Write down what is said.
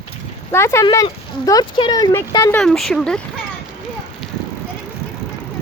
Zaten ben 4 kere ölmekten dönmüşümdür.